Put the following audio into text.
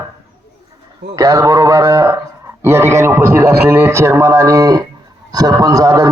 त्याचबरोबर या ठिकाणी उपस्थित असलेले चेअरमन आणि सरपंच आदरणीय.